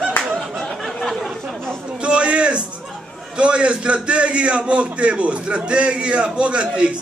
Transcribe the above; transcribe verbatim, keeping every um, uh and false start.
To jest, to je strategija, Bog tebo, strategija bogatih.